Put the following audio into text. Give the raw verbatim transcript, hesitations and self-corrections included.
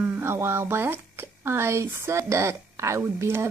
A while back, I said that I would be having.